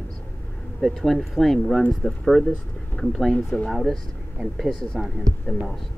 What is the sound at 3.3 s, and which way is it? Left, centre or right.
Speech, centre.